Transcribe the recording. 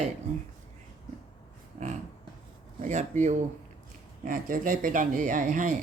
ยอดวิว จะได้ไปดัน AI ให้